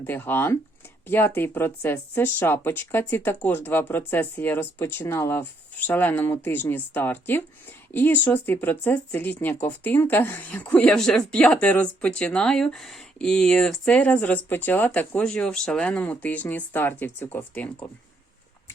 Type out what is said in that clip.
Кардиган. П'ятий процес — це шапочка. Ці також два процеси я розпочинала в шаленому тижні стартів. І шостий процес — це літня кофтинка, яку я вже вп'яте розпочинаю. І в цей раз розпочала також його в шаленому тижні стартів, цю кофтинку.